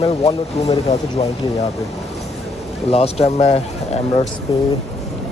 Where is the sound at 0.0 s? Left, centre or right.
Centre.